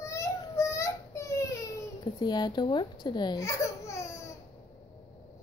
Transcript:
Because he had to work today.